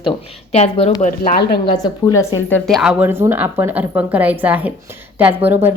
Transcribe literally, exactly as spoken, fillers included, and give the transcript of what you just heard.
त्याचबरोबर लाल रंगाचं फूल असेल तर ते आवर्जून आपण अर्पण करायचं आहे. त्याचबरोबर.